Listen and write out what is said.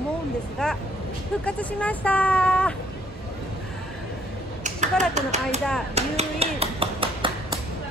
思うんですが、復活しました。しばらくの間入院。